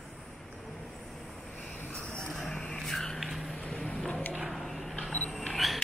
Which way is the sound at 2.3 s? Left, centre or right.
Centre.